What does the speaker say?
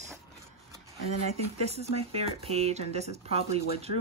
And then I think this is my favorite page, and this is probably what drew